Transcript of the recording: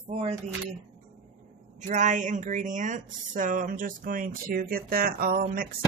For the dry ingredients, so I'm just going to get that all mixed